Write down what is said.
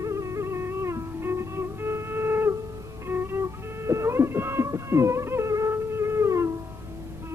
(no speech)